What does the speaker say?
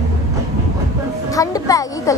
ठंड पै गई।